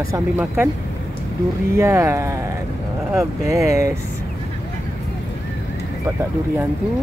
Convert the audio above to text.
Sambil makan durian. Best. Nampak tak durian tu?